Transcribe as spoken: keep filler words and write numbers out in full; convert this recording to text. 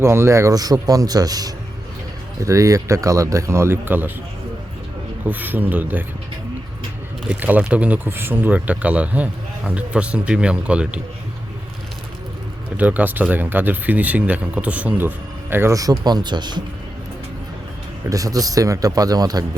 Only এগারোশো পঞ্চাশ। এটার এই একটা কালার দেখেন, অলিভ কালার, খুব সুন্দর দেখেন। এই কালারটাও কিন্তু খুব সুন্দর একটা কালার, হ্যাঁ, hundred percent premium quality. এটার কাজটা দেখেন, কাজের ফিনিশিং দেখেন কত সুন্দর। এগারোশো পঞ্চাশ। এটার সাথে সেম একটা পাজামা থাকবে।